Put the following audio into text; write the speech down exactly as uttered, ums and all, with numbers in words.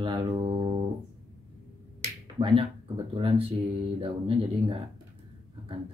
Terlalu banyak kebetulan si daunnya, jadi nggak akan.